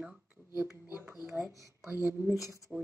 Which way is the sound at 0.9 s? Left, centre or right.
Centre.